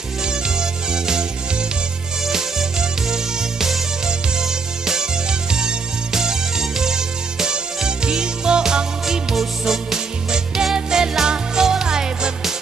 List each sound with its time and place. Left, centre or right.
0.2 s music: centre
2.2 s music: centre
5.5 s music: centre
9.0 s music: centre